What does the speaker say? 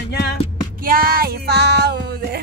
Kiai Fauzi.